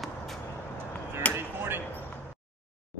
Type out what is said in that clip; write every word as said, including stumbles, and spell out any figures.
Thirty forty.